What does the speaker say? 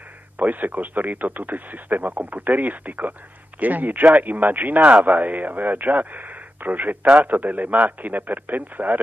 Poi si è costruito tutto il sistema computeristico che egli già immaginava e aveva già progettato delle macchine per pensare.